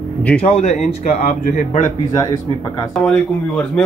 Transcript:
14 inch का आप जो है बड़ा पिज़्ज़ा इसमें पका सकते हैं। अस्सलाम वालेकुम व्यूअर्स, मैं।